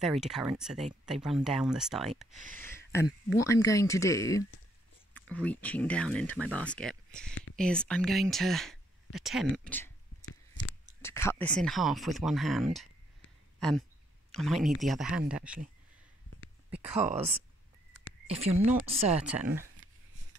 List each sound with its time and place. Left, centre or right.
0.0 s speech: centre
11.0 s speech: centre
18.2 s speech: centre